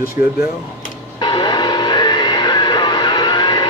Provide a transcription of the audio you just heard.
Just good now?